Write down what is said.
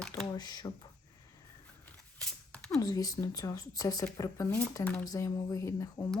Того, щоб, ну, звісно, це все припинити на взаємовигідних умовах.